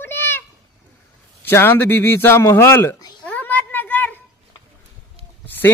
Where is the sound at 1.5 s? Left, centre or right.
Left.